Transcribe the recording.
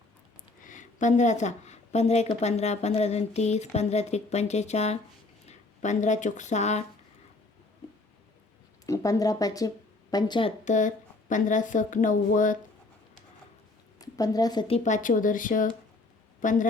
15चा 15 एक 15, 15 दोन 30, 15 त्रिक 45, 15 चौक 60, 15 पाचे 75, 15 सक 90, 15 सती 5 चौदर्श, 15.